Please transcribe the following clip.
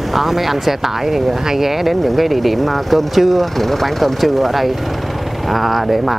Đó, mấy anh xe tải thì hay ghé đến những cái địa điểm cơm trưa, những cái quán cơm trưa ở đây để mà.